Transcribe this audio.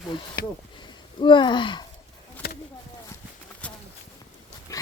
멋있어. 우와.